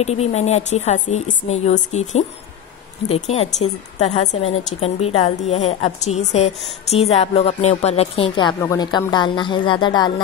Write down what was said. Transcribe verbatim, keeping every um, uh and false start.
भी मैंने अच्छी खासी इसमें यूज़ की थी। देखें अच्छी तरह से मैंने चिकन भी डाल दिया है। अब चीज़ है, चीज़ आप लोग अपने ऊपर रखें कि आप लोगों ने कम डालना है ज़्यादा डालना।